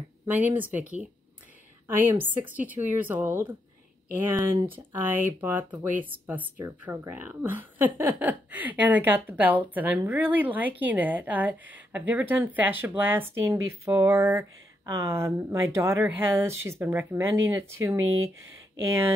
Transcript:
My name is Vicki. I am 62 years old, and I bought the Waistbuster program. And I got the belt, and I'm really liking it. I've never done fascia blasting before. My daughter has. She's been recommending it to me. And